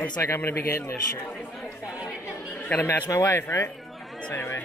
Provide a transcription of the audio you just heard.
Looks like I'm going to be getting this shirt. Got to match my wife, right? So anyway.